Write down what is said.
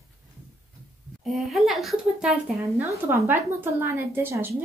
هلا الخطوة الثالثة عنا، طبعا بعد ما طلعنا الدجاج من.